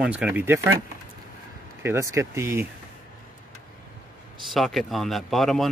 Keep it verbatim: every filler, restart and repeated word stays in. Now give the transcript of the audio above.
One's gonna be different. Okay, let's get the socket on that bottom one.